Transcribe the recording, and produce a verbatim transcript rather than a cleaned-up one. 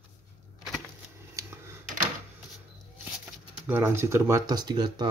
Garansi terbatas tiga tahun.